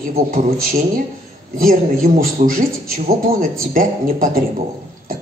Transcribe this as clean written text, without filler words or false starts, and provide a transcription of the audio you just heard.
Его поручение, верно ему служить, чего бы он от тебя не потребовал.